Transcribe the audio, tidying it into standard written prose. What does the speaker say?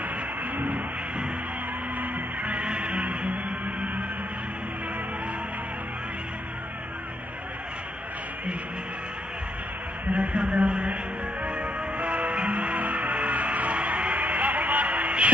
Can I come down there?